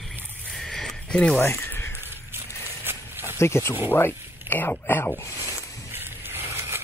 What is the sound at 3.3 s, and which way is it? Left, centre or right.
Speech, left.